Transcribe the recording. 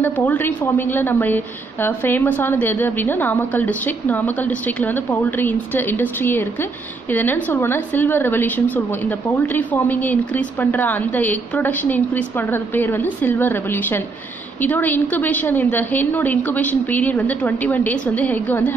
இந்த பவுல்ட்ரி ஃபார்மிங்கில் நம்ம ஃபேமஸானது எது அப்படின்னா நாமக்கல் டிஸ்ட்ரிக்ட். நாமக்கல் டிஸ்ட்ரிக்டில் வந்து பவுல்ட்ரி இண்டஸ்ட்ரியே இருக்குது. இது என்னென்னு சொல்லுவோம்னா சில்வர் ரெவல்யூஷன் சொல்லுவோம். இந்த பவுல்ட்ரி ஃபார்மிங்கை இன்க்ரீஸ் பண்ணுற அந்த egg production increase பண்ணுறது பேர் வந்து சில்வர் ரெவல்யூஷன். இதோட இன்குபேஷன், இந்த ஹென்னோட இன்குபேஷன் பீரியட் வந்து 21 டேஸ் வந்து எக் வந்து.